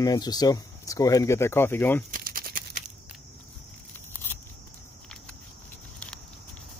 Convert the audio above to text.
Minutes or so. Let's go ahead and get that coffee going.